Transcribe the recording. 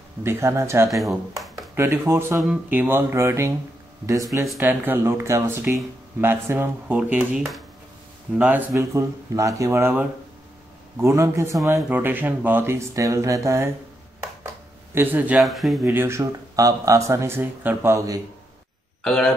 दिखाना चाहते हो। 24/7 इमोल rotating display stand का load capacity maximum 4 kg, noise बिल्कुल ना के बराबर। घूर्णन के समय रोटेशन बहुत ही स्टेबल रहता है। इससे jerk free video shoot आप आसानी से कर पाओगे। अगर आप